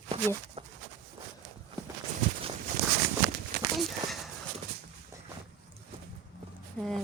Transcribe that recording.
Є.